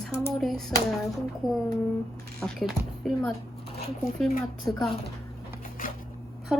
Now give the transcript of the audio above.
3월에 했어야 할 홍콩 마켓 홍콩 필마트가